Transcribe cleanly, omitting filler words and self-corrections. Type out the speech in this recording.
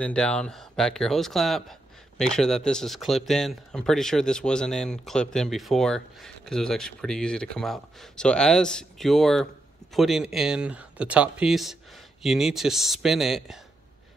And down back your hose clamp. Make sure that this is clipped in. I'm pretty sure this wasn't clipped in before because it was actually pretty easy to come out. So as you're putting in the top piece, you need to spin it.